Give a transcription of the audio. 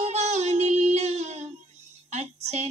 വാനില്ല. അച്ഛൻ.